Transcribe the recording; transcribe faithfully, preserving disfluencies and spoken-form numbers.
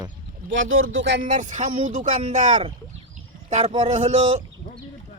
বদর দোকানদার, সামু দোকানদার, তারপরে হলো।